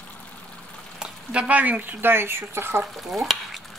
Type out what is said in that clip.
Добавим сюда еще сахарку.